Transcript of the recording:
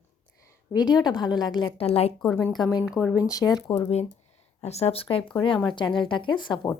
ভিডিওটা ভালো লাগলে একটা লাইক করবেন, কমেন্ট করবেন, শেয়ার করবেন আর সাবস্ক্রাইব করে আমার চ্যানেলটাকে সাপোর্ট।